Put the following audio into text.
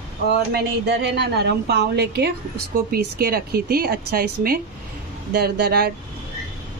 और मैंने इधर है ना नरम पाव लेके उसको पीस के रखी थी, अच्छा इसमें दरदरा।